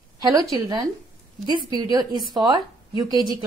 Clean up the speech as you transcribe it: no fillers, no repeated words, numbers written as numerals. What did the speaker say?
Hello children, this video is for UKG.